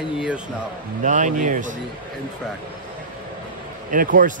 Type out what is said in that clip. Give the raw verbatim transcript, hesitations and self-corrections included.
Years now. Nine years. For the, for the N-Track. And of course,